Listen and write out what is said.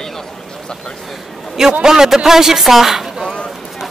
6번 매트 84.